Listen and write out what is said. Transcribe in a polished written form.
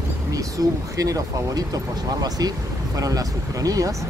Mi subgénero favorito, por llamarlo así, fueron las ucronías.